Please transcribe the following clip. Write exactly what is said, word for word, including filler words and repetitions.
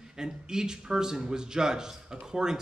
And each person was judged according